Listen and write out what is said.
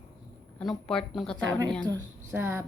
Anong part ng katawan Sa ano yan? ito? Sa